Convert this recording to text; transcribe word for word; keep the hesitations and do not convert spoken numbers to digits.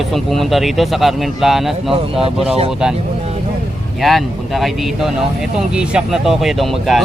Gustong pumunta rito sa Carmen Planas, no, sa Burautan. Yan, punta kayo dito, no. Itong G-Shock na to, Kuya Dong, magkano?